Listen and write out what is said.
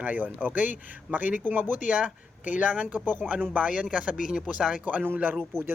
Ngayon. Okay? Makinig po mabuti ha. Kailangan ko po kung anong bayan ka, sabihin niyo po sa akin kung anong laro po dyan.